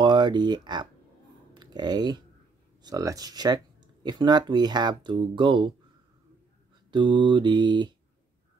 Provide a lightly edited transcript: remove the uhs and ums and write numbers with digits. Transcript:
The app. Okay, so let's check. If not, we have to go to the